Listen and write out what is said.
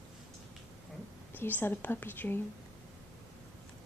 You just had a puppy dream.